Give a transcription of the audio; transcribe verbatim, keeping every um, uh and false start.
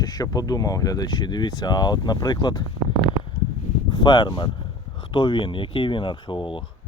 Що подумав, глядачі, дивіться, а от, наприклад, фермер. Хто він? Який він археолог?